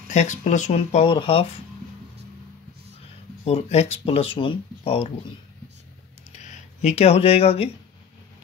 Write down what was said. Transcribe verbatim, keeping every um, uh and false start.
X plus one power half और x plus one power one, ये क्या हो जाएगा आगे?